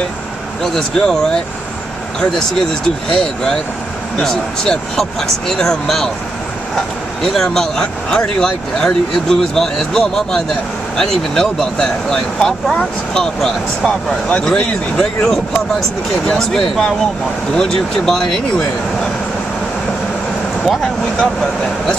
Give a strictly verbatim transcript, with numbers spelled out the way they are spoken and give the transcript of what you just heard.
You know this girl, right? I heard that she gave this dude head, right? No. She, she had Pop Rocks in her mouth. In her mouth. I, I already liked it. I already, it blew his mind. It's blowing my mind that I didn't even know about that. Like Pop Rocks? Pop Rocks. Pop Rocks. Like the, the regular, candy. Regular Pop Rocks in the candy. I swear. The ones you can buy at Walmart. The ones you can buy anywhere. Why haven't we thought about that? That's